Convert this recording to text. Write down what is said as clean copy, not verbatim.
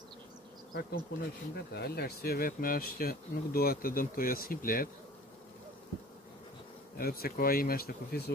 Fakt unë punoj shumë ngadalë, arsye e vetme është që nuk dua të dëmtoj asnjë bletë. Edhe pse koha ime është e kufizuar.